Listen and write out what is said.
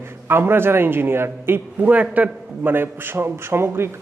আমরা যারা ইঞ্জিনিয়ার, এই পুরো একটা মানে সামগ্রিক।